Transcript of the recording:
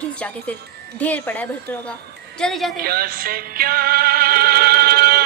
घिस जाके फिर ढेर पड़ा है बर्तनों का, जल्दी जा फिर। क्या से क्या।